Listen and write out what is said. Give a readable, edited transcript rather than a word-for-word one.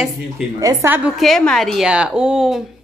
É sabe o que, Maria? O...